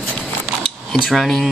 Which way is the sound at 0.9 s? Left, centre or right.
Centre.